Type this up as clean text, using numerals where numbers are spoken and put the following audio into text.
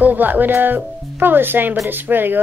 Cool Black Widow, probably the same, but it's really good.